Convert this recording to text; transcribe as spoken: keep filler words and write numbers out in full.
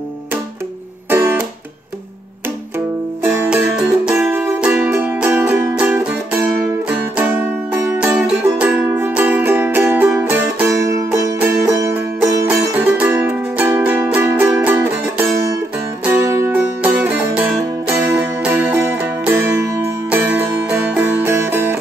(no speech)